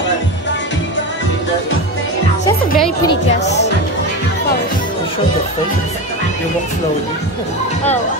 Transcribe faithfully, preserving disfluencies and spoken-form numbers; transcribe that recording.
She has a very pretty dress. You show the face. You walk slowly. Oh.